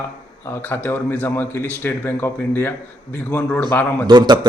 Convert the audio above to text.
खात्यावर मी जमा केली, State Bank of India, Bhigwan Road, Baramati. दोन टप्प्यात.